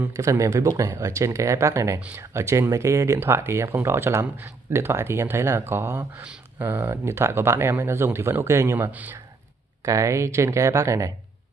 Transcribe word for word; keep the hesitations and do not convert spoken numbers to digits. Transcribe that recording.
Cái phần mềm Facebook này ở trên cái iPad này này, ở trên mấy cái điện thoại thì em không rõ cho lắm. Điện thoại thì em thấy là có uh, điện thoại của bạn em ấy nó dùng thì vẫn ok, nhưng mà cái trên cái iPad này này.